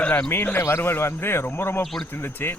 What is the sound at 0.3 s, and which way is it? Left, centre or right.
Speech, left.